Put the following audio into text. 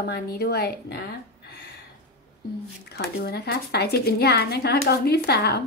มาณนี้ด้วยนะ ขอดูนะคะ สายจิตวิญญาณนะคะกองที่3